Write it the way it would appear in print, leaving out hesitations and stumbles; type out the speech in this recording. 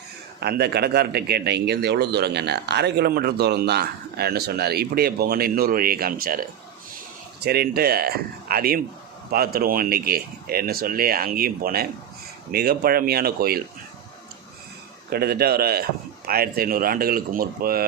அந்த கடைக்காரர்கிட்ட கேட்டேன், இங்கேருந்து எவ்வளோ தூரங்கன்னு. அரை கிலோமீட்டர் தூரம் தான் சொன்னார். இப்படியே போங்கன்னு இன்னொரு வழியை காமிச்சார். சரின்ட்டு அதையும் பார்த்துடுவோம் இன்றைக்கி என்ன சொல்லி அங்கேயும் போனேன். மிக பழமையான கோயில், கிட்டத்தட்ட ஒரு 1500 ஆண்டுகளுக்கு.